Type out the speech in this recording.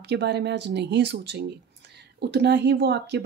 आपके बारे में आज नहीं सोचेंगे, उतना ही वो आपके।